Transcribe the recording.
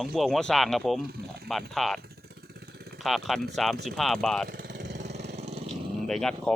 องบัวหัวสร้างครับผมเนี่ยบ้านธาตุ ค่าคัน35 บาท ได้งัดของ